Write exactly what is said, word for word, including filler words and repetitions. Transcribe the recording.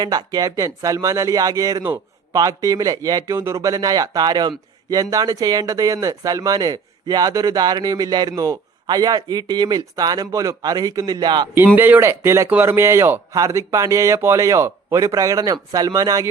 Captain Salman Ali ആഗയായിരുന്നു Pak ടീമിലെ ഏറ്റവും ദുർബലനായ താരം. എന്താണ് ചെയ്യേണ്ടത് എന്ന് സൽമാന് യാതൊരു ധാരണയുമില്ലായിരുന്നു. അയാൾ ഈ ടീമിൽ സ്ഥാനം പോലും അർഹിക്കുന്നില്ല. ഇന്ത്യയുടെ തിലക് വർമ്മയെയോ ഹാർദിക് പാണ്ഡ്യയെ പോലെയോ ഒരു പ്രകടനം സൽമാൻ ആഗ.